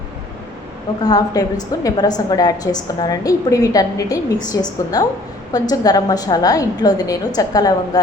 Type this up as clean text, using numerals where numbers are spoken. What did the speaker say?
ఒక half table spoon నిమ్మరసం కూడా యాడ్ చేసుకున్నానండి. ఇప్పుడు వీటన్నిటిని మిక్స్ చేసుకుందాం. కొంచెం గరం మసాలా, ఇంట్లోది నేను చెక్క లవంగాలు.